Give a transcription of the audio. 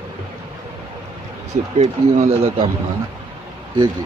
پیٹیاں والے دا کم ہے نا، ایہہ کی؟